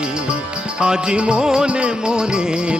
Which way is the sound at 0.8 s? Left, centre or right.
Right.